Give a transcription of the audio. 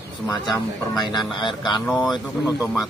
Semacam permainan air kano itu kan otomatis.